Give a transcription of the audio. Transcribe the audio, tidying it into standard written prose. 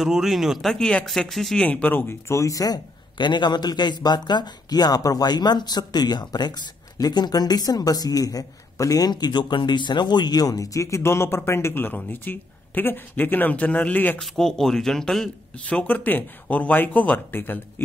जरूरी नहीं होता कि एक्स एक्सिस यहीं पर होगी, चॉइस है। कहने का मतलब क्या है इस बात का कि यहां पर वाई मान सकते हो, यहां पर एक्स, लेकिन कंडीशन बस ये है, प्लेन की जो कंडीशन है वो ये होनी चाहिए कि दोनों परपेंडिकुलर होनी चाहिए, ठीक है। लेकिन हम जनरली एक्स को हॉरिजॉन्टल शो करते हैं और वाई को वर्टिकल।